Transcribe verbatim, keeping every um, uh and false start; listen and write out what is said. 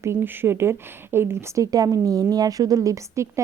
Pink শেডের এই লিপস্টিকটা আমি নিয়ে নিই। আর শুধু লিপস্টিকটা।